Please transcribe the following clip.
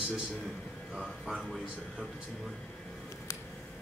Consistent and finding ways to help the team win.